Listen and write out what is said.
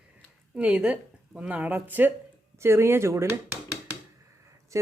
ഇനി ഇത് ഒന്ന് അടച്ച് ചെറിയ ചൂടിൽ.